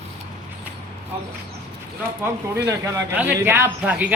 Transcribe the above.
જરા પગ તોડી નાખ્યા લાગે. અરે ક્યાં ભાગી.